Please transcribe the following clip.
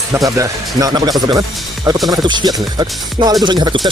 Naprawdę na bogato zrobione, ale pod kątem efektów świetnych, tak? No ale dużo innych efektów też.